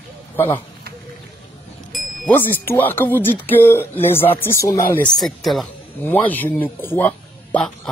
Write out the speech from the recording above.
Voilà. Vos histoires que vous dites que les artistes sont dans les sectes là, moi je ne crois pas.